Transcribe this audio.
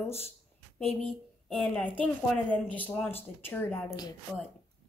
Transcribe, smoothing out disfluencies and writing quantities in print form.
Maybe, and I think one of them just launched a turd out of their butt.